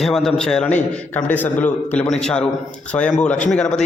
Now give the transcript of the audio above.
విజయవంతం చేయాలని కమిటీ సభ్యులు పిలుపునిచ్చారు. స్వయంభూ లక్ష్మీ గణపతి.